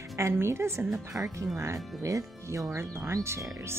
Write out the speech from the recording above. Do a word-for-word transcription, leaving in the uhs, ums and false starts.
and meet us in the parking lot with your lawn chairs.